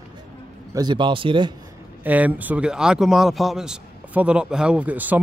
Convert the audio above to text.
Busy bars here, eh? So we've got the Aguamar apartments. Further up the hill, we've got the